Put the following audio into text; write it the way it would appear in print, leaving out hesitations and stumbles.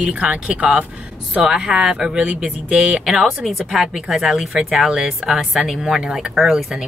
BeautyCon kickoff. So I have a really busy day, and I also need to pack because I leave for Dallas Sunday morning, like early Sunday.